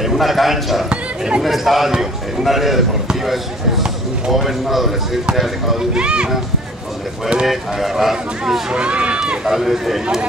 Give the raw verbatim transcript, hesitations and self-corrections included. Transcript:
En una cancha, en un estadio, en un área deportiva, es, es un joven, un adolescente alejado de una esquina donde puede agarrar un vicio que tal vez de ahí no.